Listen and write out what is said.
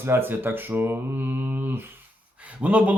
Так що воно було.